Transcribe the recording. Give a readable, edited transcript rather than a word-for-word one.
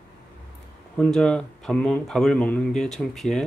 혼자 밥을 먹는 게 창피해.